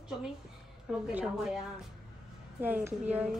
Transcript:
Ya hirvió.